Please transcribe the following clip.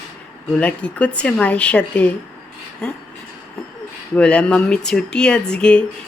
গোলা কি করছে মায়ের সাথে? হ্যাঁ, গোলা মাম্মি ছুটি আজকে।